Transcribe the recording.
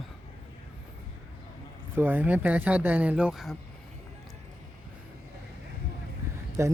สวยไม่แพ้ชาติใดในโลกครับ